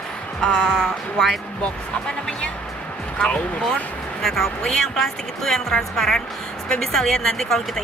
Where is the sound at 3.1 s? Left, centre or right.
Left.